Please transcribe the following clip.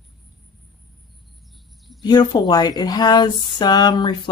Beautiful white. It has some